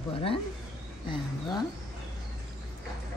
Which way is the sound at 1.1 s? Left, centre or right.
Centre.